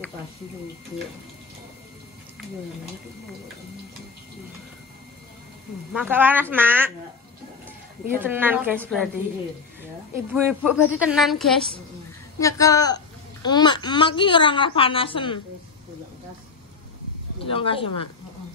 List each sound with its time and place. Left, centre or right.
5.9 s a woman's voice: centre
10.1 s a woman's voice: centre
17.4 s speech: centre